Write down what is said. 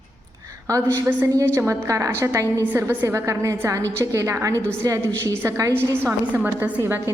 अविश्वसनीय चमत्कार. आशाताईंनी सर्व सेवा करण्याचा निश्चय केला आणि दुसऱ्या दिवशी सकाळी श्री स्वामी समर्थ सेवा.